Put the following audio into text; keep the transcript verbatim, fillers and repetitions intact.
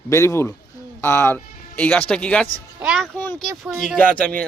বেলি ফুল। আর এই গাছটা কি গাছ? এখন কি ফুল? কি গাছ আমি?